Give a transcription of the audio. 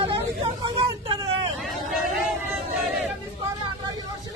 వెంటనే.